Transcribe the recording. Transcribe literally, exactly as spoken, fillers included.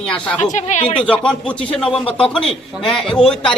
নিয়ে আসা হোক। আচ্ছা ভাই, আমার কিন্তু যখন পঁচিশে নভেম্বর তখনই আহ, ওই তারিখ।